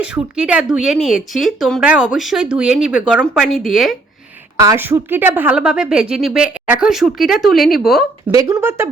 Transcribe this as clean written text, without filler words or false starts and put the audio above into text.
শুটকিটা ধুয়ে নিয়েছি, তোমরা অবশ্যই ধুয়ে নিবে গরম পানি দিয়ে। আর শুটকিটা ভালোভাবে ভেজে নিবে। এখন শুটকিটা তুলে নিব। বেগুন ভর্তা।